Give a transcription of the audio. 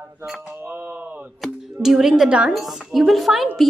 During the dance, you will find people.